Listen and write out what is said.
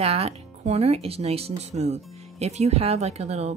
That corner is nice and smooth. If you have like a little